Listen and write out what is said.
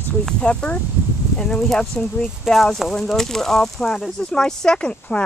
Sweet pepper, and then we have some Greek basil, and those were all planted. This is my second plant.